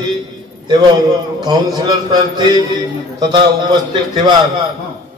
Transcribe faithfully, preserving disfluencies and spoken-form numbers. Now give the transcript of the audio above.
ଏବଂ କାଉନସିଲର ପ୍ରାର୍ଥୀ ତଥା ଉପସ୍ଥିତ ଥିବା।